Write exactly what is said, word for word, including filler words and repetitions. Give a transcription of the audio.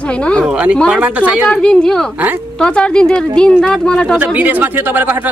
छैन। हो, अनि प्रमाण त चाहियो। टर्चर दिन्थ्यो, टर्चर दिन्थ्यो दिन रात मलाई। टर्चर। विदेशमा थियो, तपाईँलाई कसरी?